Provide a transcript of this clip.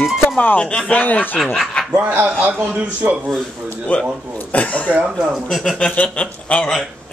Come on, finish it. Brian, I'm gonna do the short version for just one chorus. Okay, I'm done with it. All right.